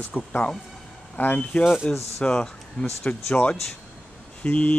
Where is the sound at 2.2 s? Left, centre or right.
Left.